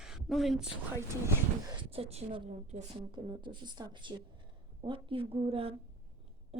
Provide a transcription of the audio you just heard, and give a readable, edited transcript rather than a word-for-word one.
No więc słuchajcie, jeśli chcecie nową piosenkę, no to zostawcie łapki w górę.